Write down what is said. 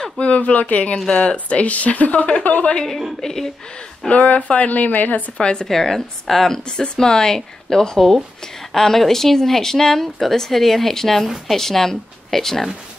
We were vlogging in the station while we were waiting for you. Laura finally made her surprise appearance. This is my little haul. I got these jeans in H&M, got this hoodie in H&M, H&M, H&M.